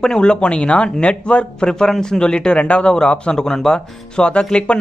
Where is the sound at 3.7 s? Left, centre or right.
Left.